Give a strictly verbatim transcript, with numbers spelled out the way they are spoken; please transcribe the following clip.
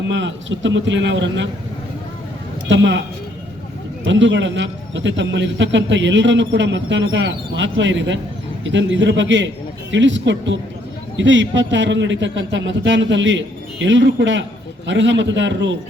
ತಮ್ಮ ಸುತ್ತಮುತ್ತಲಿನವರನ್ನು, ತಮ್ಮ ಬಂಧುಗಳನ್ನು ಮತ್ತು ತಮ್ಮಲ್ಲಿರ್ತಕ್ಕಂಥ ಎಲ್ಲರನ್ನೂ ಕೂಡ ಮತದಾನದ ಮಹತ್ವ ಏನಿದೆ ಇದನ್ನು ಇದರ ಬಗ್ಗೆ ತಿಳಿಸ್ಕೊಟ್ಟು, ಇದೇ ಇಪ್ಪತ್ತಾರರಂದು ನಡೀತಕ್ಕಂಥ ಮತದಾನದಲ್ಲಿ ಎಲ್ಲರೂ ಕೂಡ ಅರ್ಹ ಮತದಾರರು.